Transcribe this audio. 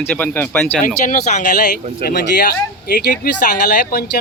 त्यांचे पण कमी, 95. 95 सांगायला आहे. म्हणजे या 1.21 सांगायला आहे, 95.